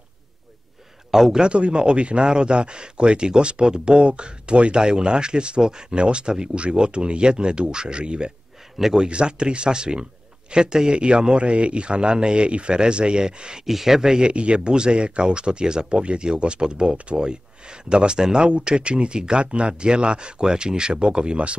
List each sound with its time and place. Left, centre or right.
1.1 s a man's voice: centre
1.4 s speech: right
6.5 s speech: right
13.7 s speech: centre
14.3 s speech: right